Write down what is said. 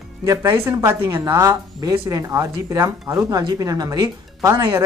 இங்கே ப்ரைஸ்ன்னு பார்த்தீங்கன்னா base variant 6 GB RAM 64 GB memory 15,000.